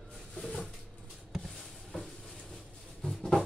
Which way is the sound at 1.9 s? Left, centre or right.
Centre.